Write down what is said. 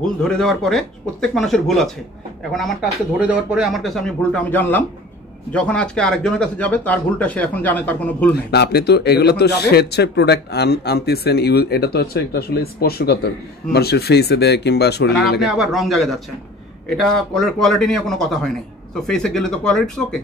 ভুল ধরে দেওয়ার পরে, প্রত্যেক মানুষের ভুল আছে, এখন আমার কাছে ধরে দেওয়ার পরে আমার কাছে আমি ভুলটা আমি জানলাম, যখন আজকে আরেকজনের কাছে যাবে তার ভুলটা সে এখন জানে, তার কোনো ভুল নেই। না, আপনি তো এগুলো তো স্বেচ্ছায় প্রোডাক্ট আনতেছেন, এটা তো হচ্ছে একটা আসলে স্পর্শকাতর, মানুষের ফেসে দেয় কিংবা শরীরে। আপনি আবার রং জায়গায় যাচ্ছেন, এটা কোয়ালিটি নিয়ে কোনো কথা হয় নাই, তো ফেসে গেলে তো কোয়ালিটি ওকে।